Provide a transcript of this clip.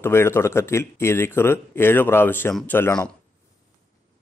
ഖുതുബയുടെ തുടക്കത്തിൽ ഈ ദിക്ർ 7 പ്രാവശ്യം ചൊല്ലണം.